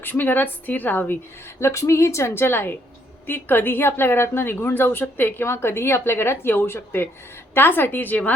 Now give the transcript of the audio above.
लक्ष्मी घरात स्थिर राहावी. लक्ष्मी ही चंचल आहे, ती कधीही आपल्या घरातनं निघून जाऊ शकते किंवा कधीही आपल्या घरात येऊ शकते. त्यासाठी जेव्हा